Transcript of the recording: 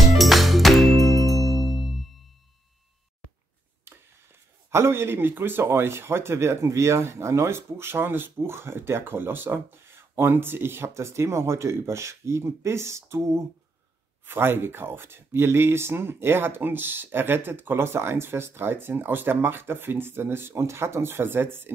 Hallo ihr Lieben, ich grüße euch. Heute werden wir in ein neues Buch schauen, das Buch der Kolosser. Und ich habe das Thema heute überschrieben: Bist du freigekauft? Wir lesen, er hat uns errettet, Kolosser 1, Vers 13, aus der Macht der Finsternis und hat uns versetzt in